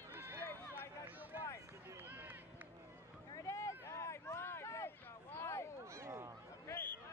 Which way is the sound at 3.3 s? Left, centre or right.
Left.